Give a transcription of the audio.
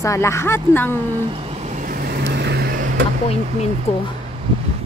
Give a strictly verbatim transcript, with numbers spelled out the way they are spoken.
Sa lahat ng appointment ko.